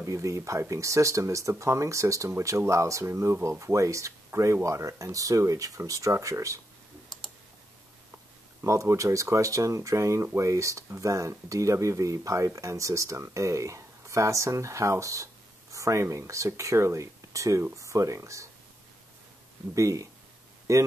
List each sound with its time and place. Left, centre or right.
0.0 s speech: right
8.6 s speech: right
19.7 s speech: right